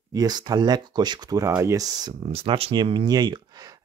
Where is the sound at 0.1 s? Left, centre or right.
Right.